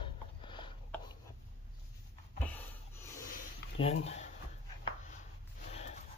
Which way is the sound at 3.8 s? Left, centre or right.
Centre.